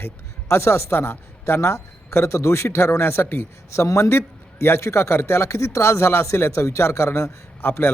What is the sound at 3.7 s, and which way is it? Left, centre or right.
A man's voice, left.